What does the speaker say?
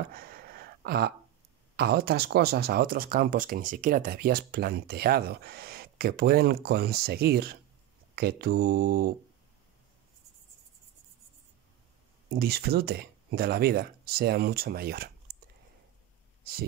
a otras cosas, a otros campos que ni siquiera te habías planteado, que pueden conseguir que tu disfrute de la vida sea mucho mayor. Si.